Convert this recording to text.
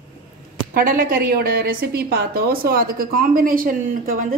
கடலைக்கறியோட recipe பார்த்தோம். So அதுக்கு காம்பினேஷனுக்கு வந்து